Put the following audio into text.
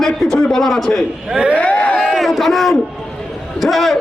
অনেক কিছুই বলার আছে। আপনারা জানেন যে।